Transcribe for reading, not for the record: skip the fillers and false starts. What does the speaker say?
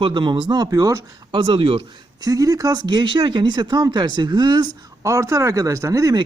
Kodlamamız ne yapıyor? Azalıyor. Çizgili kas gevşerken ise tam tersi hız artar arkadaşlar. Ne demek?